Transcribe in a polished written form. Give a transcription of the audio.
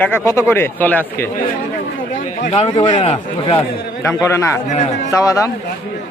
টাকা কত করে চলে আজকে? দামই তো করে না, বসে আছে। দাম করে না? চাওয়া দাম?